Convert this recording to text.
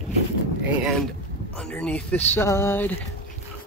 And underneath this side.